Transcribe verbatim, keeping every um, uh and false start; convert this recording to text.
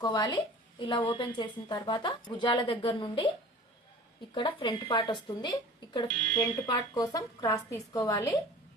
కోవాలి. ఇలా ఓపెన్ చేసిన తర్వాత భుజాల దగ్గర నుండి ఇక్కడ ఫ్రంట్ పార్ట్ వస్తుంది. ఇక్కడ ఫ్రంట్ పార్ట్ కోసం క్రాస్ తీసుకోవాలి.